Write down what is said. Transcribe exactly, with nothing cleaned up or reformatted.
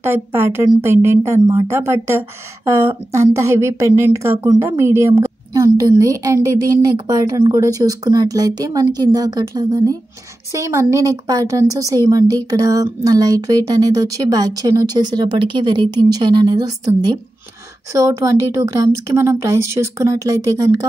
Type pattern pendant అనమాట. But అంత heavy pendant కాకుండా మీడియంగా ఉంటుంది. అండ్ దీని నెక్ ప్యాటర్న్ కూడా చూసుకున్నట్లయితే మనకి ఇందాకట్లాగానే సేమ్ అన్ని neck patterns same అండి. ఇక్కడ లైట్ వెయిట్ అనేది వచ్చి బ్యాక్ చైన్ వచ్చేసేటప్పటికి very thin chain అనేది వస్తుంది. So twenty two గ్రామ్స్కి మనం ప్రైస్ చూసుకున్నట్లయితే కనుక.